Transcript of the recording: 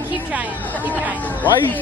Keep trying. Keep trying. Why are you